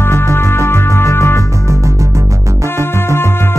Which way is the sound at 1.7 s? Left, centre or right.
Right.